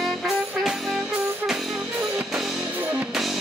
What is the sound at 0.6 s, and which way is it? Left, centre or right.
Music, centre.